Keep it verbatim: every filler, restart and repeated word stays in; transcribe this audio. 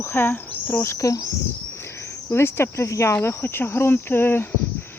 Сухе трошки. Листя прив'яле, хоча ґрунт е,